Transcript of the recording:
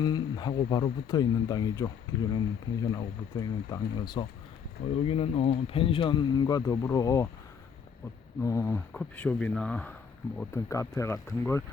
하고 바로 붙어 있는 땅이죠. 기존에 있는 펜션하고 붙어 있는 땅이어서 여기는 펜션과 더불어 커피숍이나 뭐 어떤 카페 같은 걸.